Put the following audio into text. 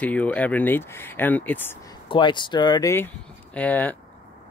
To your every need, and it's quite sturdy.